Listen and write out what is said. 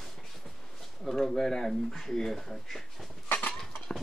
Rowerami przyjechać.